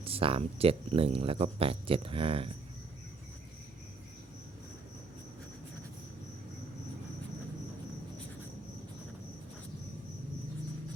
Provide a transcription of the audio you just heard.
371 แล้วก็ 875